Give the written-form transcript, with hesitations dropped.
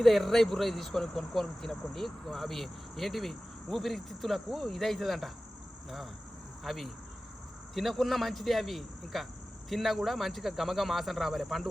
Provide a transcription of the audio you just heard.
ఎర్రై బుర్రై తీసుకొని కొనుక్కొని తినకండి. అవి ఏంటివి ఊపిరితిత్తులకు ఇదవుతుందంట. అవి తినకున్నా మంచిదే. అవి ఇంకా తిన్నా కూడా మంచిగా గమగమ వాసన రావాలి పండు.